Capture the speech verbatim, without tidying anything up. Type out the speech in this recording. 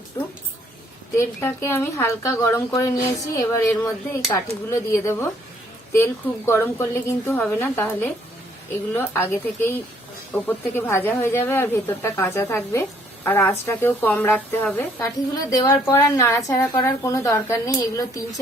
একটু তেলটাকে আমি হালকা গরম করে নিয়েছি। এবার এর মধ্যে এই কাঠিগুলো দিয়ে দেব। তেল খুব গরম করলে কিন্তু হবে না, তাহলে এগুলো আগে থেকেই ওপর থেকে ভাজা হয়ে যাবে আর ভেতরটা কাঁচা থাকবে। আর আঁচটাকেও কম রাখতে হবে। কাঠিগুলো দেওয়ার পর আর নাড়াচাড়া করার কোনো দরকার নেই, এগুলো তিন।